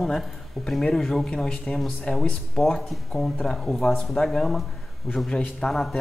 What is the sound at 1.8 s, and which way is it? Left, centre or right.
Speech, centre.